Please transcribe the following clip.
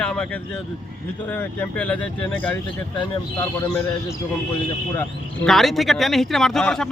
আমাকে যে ভিতরে ক্যাম্পে এলে যায়, ট্রেনে গাড়ি থেকে টেনে তারপরে মেরে যে জখম করে দিয়েছে পুরা। গাড়ি থেকে টেনে হিচড়ে মারধর করেছে।